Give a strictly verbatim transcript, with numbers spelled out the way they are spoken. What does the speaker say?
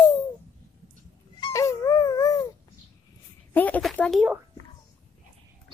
Ayo ikut lagi yuk.